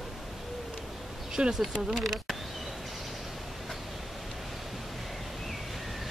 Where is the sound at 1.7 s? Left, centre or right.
Right.